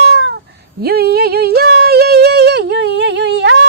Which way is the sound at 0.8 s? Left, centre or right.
Right.